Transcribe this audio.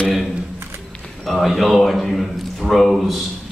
When Yellow Eyed Demon throws